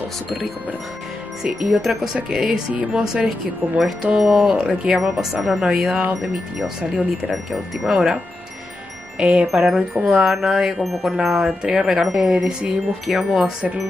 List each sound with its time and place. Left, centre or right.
1.4 s speech: centre
7.2 s chime: centre
9.2 s chime: centre
9.5 s chime: centre
11.6 s speech: centre
13.0 s chime: centre